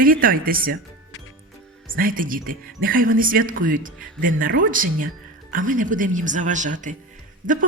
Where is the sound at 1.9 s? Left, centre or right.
Right.